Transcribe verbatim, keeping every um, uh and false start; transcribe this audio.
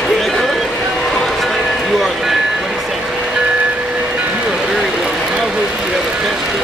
You are the man. What he said. You are very welcome. I hope you have the best trip.